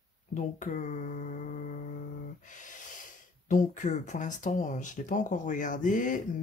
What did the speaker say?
Donc pour l'instant, je ne l'ai pas encore regardé.